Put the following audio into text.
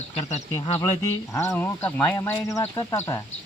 કરતા તે સાંભળેથી. હા, હું કાંઈક માયા માયાની વાત કરતા હતા.